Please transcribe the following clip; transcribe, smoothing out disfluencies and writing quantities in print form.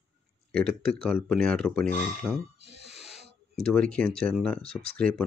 எடுத்து கால் பண்ணி ஆர்டர் பண்ணி வாங்கிக்கலாம். இது வரைக்கும் என் சேனலை சப்ஸ்கிரைப்.